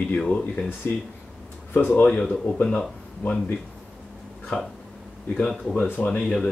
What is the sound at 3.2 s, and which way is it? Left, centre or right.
Speech, left.